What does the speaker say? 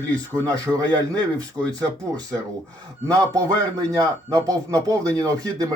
Англійською нашою рояль-невівською, це пурсеру, на повернення, наповнення необхідними.